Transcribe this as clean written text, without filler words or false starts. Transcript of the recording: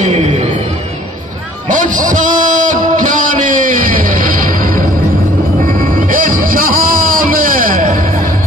मुझसा ज्ञानी इस जहां में।